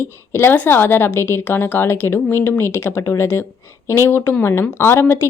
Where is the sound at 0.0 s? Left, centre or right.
Left.